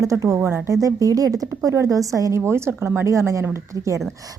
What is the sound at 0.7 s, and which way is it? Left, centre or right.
Speech, right.